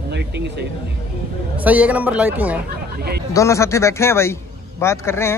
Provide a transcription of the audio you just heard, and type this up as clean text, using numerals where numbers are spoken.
Lighting सही नहीं। सही, एक नंबर लाइटिंग है। दोनों साथी बैठे हैं भाई, बात कर रहे हैं।